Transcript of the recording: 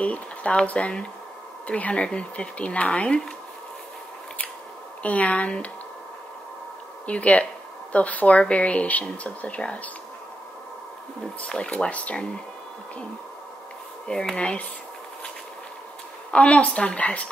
8,359, and you get the four variations of the dress. It's like Western looking. Very nice. Almost done, guys.